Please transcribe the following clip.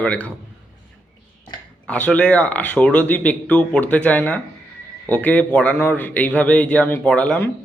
এবারে খাও। আসলে সৌরদীপ একটু পড়তে চায় না, ওকে পড়ানোর এইভাবে এই যে আমি পড়ালাম।